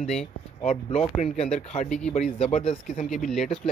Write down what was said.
दें। और block print के अंदर खाड़ी की बड़ी ज़बरदस्त किस्म की भी लेटेस्ट।